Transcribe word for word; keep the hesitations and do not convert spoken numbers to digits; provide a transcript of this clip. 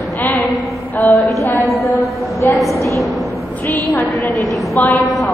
And uh, it has the density three hundred eighty-five thousand.